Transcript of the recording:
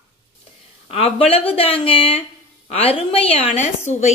அவ்வளவுதாங்க, அருமையான சுவை.